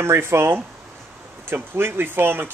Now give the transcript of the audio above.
Memory foam, completely foam.